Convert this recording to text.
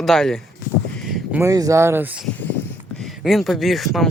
Далі. Ми зараз. Він побіг нам.